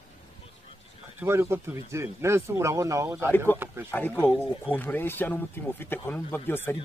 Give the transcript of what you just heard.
Tuba ariko tubigenza nese urabona wowe uzajya wikopesha. Ariko ukuntu ureshya n'umutima ufite, ko numva byose ari.